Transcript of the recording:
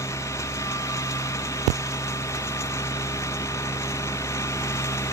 (no speech)